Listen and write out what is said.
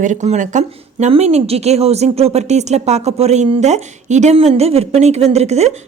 அனைவருக்கும் வணக்கம். நம்ம இன்னைக்கு ஜிகே ஹவுசிங் ப்ராப்பர்ட்டிஸில் பார்க்க போகிற இந்த இடம் வந்து விற்பனைக்கு வந்திருக்குது.